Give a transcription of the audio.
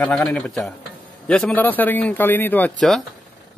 Karena kan ini pecah. Ya sementara sharing kali ini itu aja.